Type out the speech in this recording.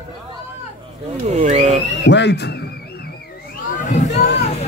Wait.